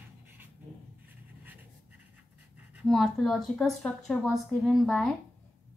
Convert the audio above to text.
Morphological structure was given by